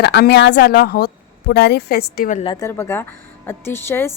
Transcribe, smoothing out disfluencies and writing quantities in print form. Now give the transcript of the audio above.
तर आम्ही आज आलो आहोत पुढारी फेस्टिवलला. तर बघा, अतिशय.